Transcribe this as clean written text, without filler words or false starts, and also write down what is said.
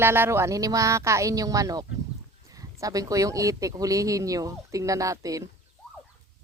Lalaruan, hindi makakain yung manok. Sabi ko yung itik, hulihin nyo. Tingnan natin.